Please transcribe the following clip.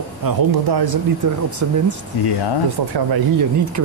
100.000 liter op zijn minst. Ja. Dus dat gaan wij hier niet.